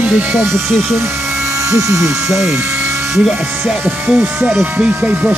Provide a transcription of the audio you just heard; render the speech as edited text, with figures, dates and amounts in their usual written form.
Competition. This is insane. We've got a full set of BK Brush.